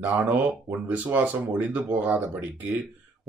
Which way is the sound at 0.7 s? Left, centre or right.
Right.